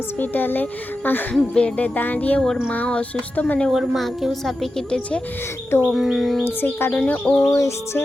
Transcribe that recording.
হসপিটালে বেডে দাঁড়িয়ে ওর মা অসুস্থ, মানে ওর মাকেও সাপে কেটেছে, তো সেই কারণে ও এসছে।